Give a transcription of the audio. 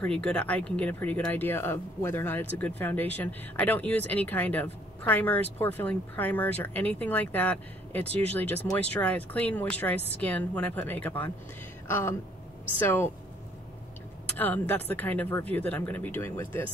I can get a pretty good idea of whether or not it's a good foundation. I don't use any kind of primers, pore filling primers or anything like that. It's usually just moisturized, clean, moisturized skin when I put makeup on. That's the kind of review that I'm going to be doing with this.